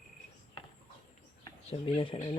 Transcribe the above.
So, binasa na.